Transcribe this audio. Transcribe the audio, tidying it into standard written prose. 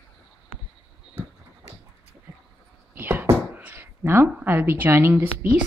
Yeah. Now I'll be joining this piece.